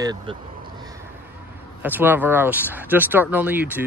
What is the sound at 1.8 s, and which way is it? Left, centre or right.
Speech, centre.